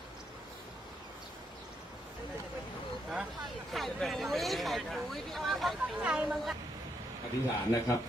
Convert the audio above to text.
อธิษฐานนะครับ